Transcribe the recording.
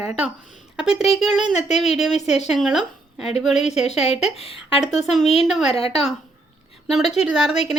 കേട്ടോ. അപ്പോൾ ഇത്രയൊക്കെയുള്ളൂ ഇന്നത്തെ വീഡിയോ വിശേഷങ്ങളും. അടിപൊളി വിശേഷമായിട്ട് അടുത്ത ദിവസം വീണ്ടും വരാം കേട്ടോ. നമ്മുടെ ചുരിദാർ തയ്ക്കണ.